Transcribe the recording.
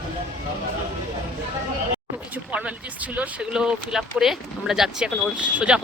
কিছু ফর্মালিটিস ছিল, সেগুলো ফিল আপ করে আমরা যাচ্ছি এখন ওর সোজা।